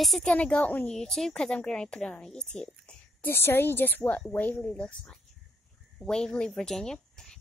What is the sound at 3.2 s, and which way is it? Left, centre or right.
A woman's voice, left.